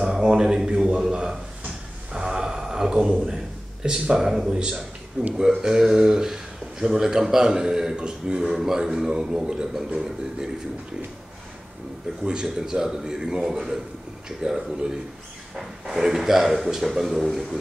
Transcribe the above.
Onere in più al comune e si faranno con i sacchi. Dunque, diciamo, le campane costituivano ormai un luogo di abbandono dei rifiuti, per cui si è pensato di rimuoverle, cercare appunto per evitare questi abbandoni.